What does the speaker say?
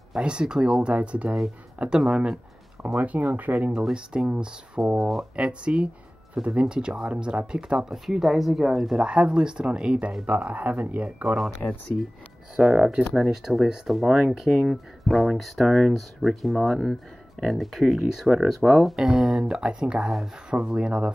Basically all day today. At the moment, I'm working on creating the listings for Etsy for the vintage items that I picked up a few days ago that I have listed on eBay, but I haven't yet got on Etsy. So I've just managed to list the Lion King, Rolling Stones, Ricky Martin, and the Coogi sweater as well. And I think I have probably another